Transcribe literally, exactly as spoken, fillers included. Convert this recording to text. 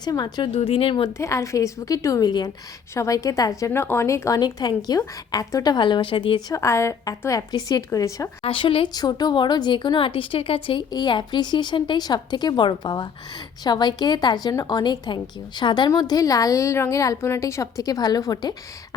মাত্র দুদিনের মধ্যে, আর ফেসবুকে টু মিলিয়ন। সবাইকে তার জন্য অনেক অনেক thank you, এতটা ভালোবাসা দিয়েছো আর এত অ্যাপ্রিসিয়েট করেছো। আসলে ছোট বড় যে কোনো আর্টিস্টের কাছেই এই অ্যাপ্রিসিয়েশনটাই সব থেকে বড় পাওয়া। সবাইকে তার জন্য অনেক thank you. সাদার মধ্যে লাল রঙের আলপনাটাই সব থেকে ভালো ফোটে।